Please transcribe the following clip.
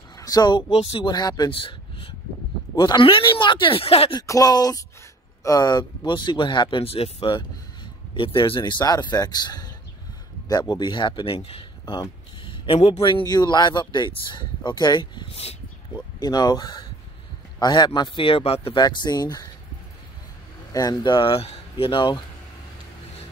So we'll see what happens. With a mini market closed. We'll see what happens if there's any side effects that will be happening. And we'll bring you live updates, okay? You know, I had my fear about the vaccine, and, you know,